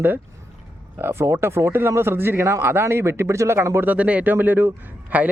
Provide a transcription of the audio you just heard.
ഫ്ലോട്ടിൽ നമ്മൾ ശ്രദ്ധിച്ചിരിക്കണം. അതാണ് ഈ വെട്ടിപ്പിടിച്ചുള്ള കണമ്പിടുത്തത്തിന്റെ ഏറ്റവും വലിയൊരു ഹൈലൈറ്റ്.